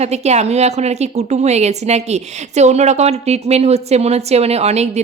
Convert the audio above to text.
সাথে কি আমিও এখন আর কি কুটুম হয়ে গেছি নাকি, যে অন্যরকম একটা ট্রিটমেন্ট হচ্ছে, মনে হচ্ছে মানে অনেক দিন।